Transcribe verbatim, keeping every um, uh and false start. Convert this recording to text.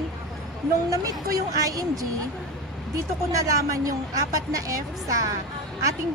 Nung na-meet ko yung I M G, dito ko nalaman yung apat na F sa ating